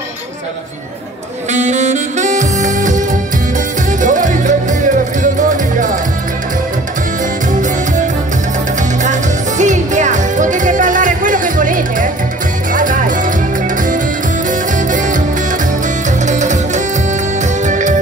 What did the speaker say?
Giovanni Tranquilli alla fisarmonica. Ma Silvia, potete ballare quello che volete, eh? Vai, vai.